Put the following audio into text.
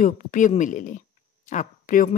उपयोग में ले लें। आप प्रयोग में।